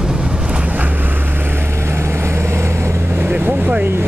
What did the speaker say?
で、今回